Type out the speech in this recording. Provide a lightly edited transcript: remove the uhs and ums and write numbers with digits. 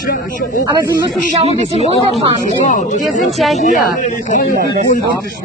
Aber Sie müssen sich auch ein bisschen runterfahren. Wir sind ja hier.